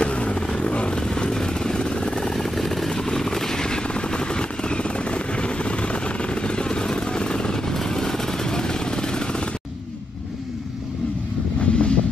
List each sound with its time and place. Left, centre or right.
0.0 s vehicle: left
2.5 s vehicle: centre
2.9 s vehicle: centre
11.6 s vehicle: left